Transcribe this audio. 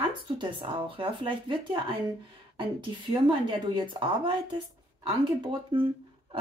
Kannst du das auch, ja? Vielleicht wird dir die Firma, in der du jetzt arbeitest, angeboten,